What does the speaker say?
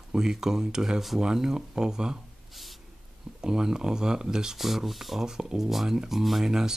We're going to have 1 over 1 over the square root of 1 minus.